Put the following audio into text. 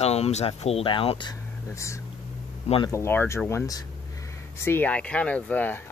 Combs I've pulled out. That's one of the larger ones. See, I kind of,